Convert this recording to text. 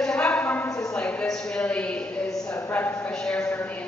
To have conferences like this really is a breath of fresh air for me.